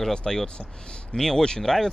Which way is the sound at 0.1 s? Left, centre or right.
Centre.